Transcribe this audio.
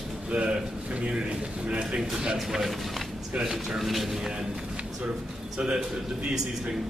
The community. I mean, I think that that's what it's going to determine in the end. Sort of, so that the PUC's been